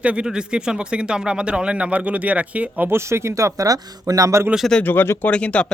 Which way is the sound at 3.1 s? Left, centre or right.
Right.